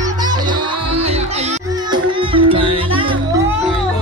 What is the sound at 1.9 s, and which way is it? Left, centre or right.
Music, centre.